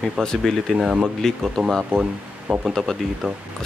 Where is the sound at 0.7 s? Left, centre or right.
Centre.